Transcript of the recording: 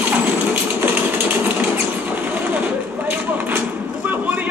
不会活力。